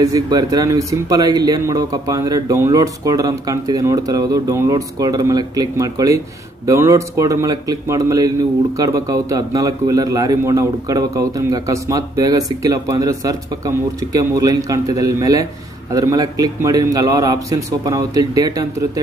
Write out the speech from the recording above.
ಪೇಜಿಗೆ ಬರ್ತೀರಾ. ನೀವು ಸಿಂಪಲ್ ಆಗಿ ಇಲ್ಲಿ ಏನು ಮಾಡ್ಬೇಕಪ್ಪ ಅಂದರೆ ಡೌನ್ಲೋಡ್ಸ್ ಫೋಲ್ಡರ್ ಅಂತ ಕಾಣ್ತಿದೆ, ನೋಡ್ತಾ ಇರೋದು. ಡೌನ್ಲೋಡ್ಸ್ ಫೋಲ್ಡರ್ ಮೇಲೆ ಕ್ಲಿಕ್ ಮಾಡ್ಕೊಳ್ಳಿ. ಡೌನ್ಲೋಡ್ಸ್ ಫೋಲ್ಡರ್ ಮೇಲೆ ಕ್ಲಿಕ್ ಮಾಡಿದ್ಮೇಲೆ ಇಲ್ಲಿ ನೀವು ಹುಡ್ಕಾಡ್ಬೇಕಾಗುತ್ತೆ. 14 ವೀಲರ್ ಲಾರಿ ಮೋಡ್ನ ಹುಡ್ಕಾಡ್ಬೇಕಾಗುತ್ತೆ. ನಿಮ್ಗೆ ಅಕಸ್ಮಾತ್ ಬೇಗ ಸಿಕ್ಕಿಲ್ಲಪ್ಪ ಅಂದರೆ ಸರ್ಚ್ ಪಕ್ಕ 3 ಚುಕ್ಕೆ 3 ಲೈನ್ ಕಾಣ್ತಿದೆ ಅಲ್ಲಿ ಮೇಲೆ, ಅದ್ರ ಮೇಲೆ ಕ್ಲಿಕ್ ಮಾಡಿ ನಿಮ್ಗೆ ಹಲವಾರು ಆಪ್ಷನ್ಸ್ ಓಪನ್ ಆಗುತ್ತೆ. ಡೇಟ್ ಅಂತ ಇರುತ್ತೆ.